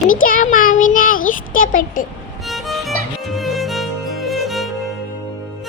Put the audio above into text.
എനിക്ക് ആ മാവിനെ ഇഷ്ടപ്പെട്ടു.